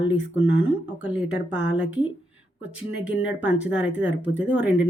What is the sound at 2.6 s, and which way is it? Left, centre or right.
Speech, centre.